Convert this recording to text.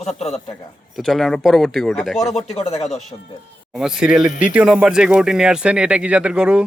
75,000 টাকা। তো চলেন আমরা পরবর্তী গরুটি দেখি। পরবর্তী গরুটা দেখা দর্শকদের। আমার সিরিয়ালের দ্বিতীয় নম্বর যে গরুটি নিয়ে আসছেন, এটা কি জাতের গরু?